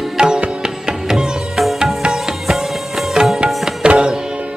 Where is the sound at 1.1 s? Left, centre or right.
Centre.